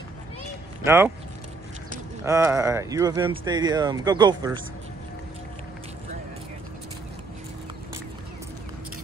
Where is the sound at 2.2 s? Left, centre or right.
Centre.